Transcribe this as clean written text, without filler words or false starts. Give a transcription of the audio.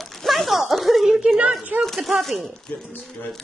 Michael, you cannot choke the puppy. Get this. Go ahead.